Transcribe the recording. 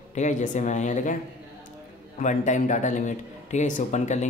ठीक है, जैसे मैं यहाँ लिखा है one time data limit, ठीक है, इसे ओपन कर लेंगे।